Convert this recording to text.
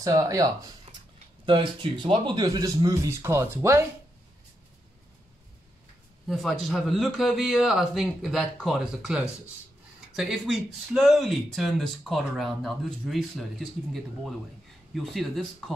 So yeah, those two. So what we'll do is we'll just move these cards away. And if I just have a look over here, I think that card is the closest. So if we slowly turn this card around now, do it very slowly, just even get the ball away, you'll see that this card